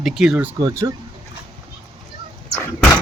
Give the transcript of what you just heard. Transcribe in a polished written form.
Dicky చూసుకోవచ్చు.